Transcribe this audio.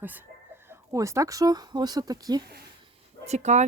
Ось, так що ось отакі цікаві.